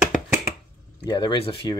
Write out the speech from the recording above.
Yeah, there is a few